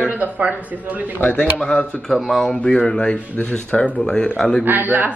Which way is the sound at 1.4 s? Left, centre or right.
Left.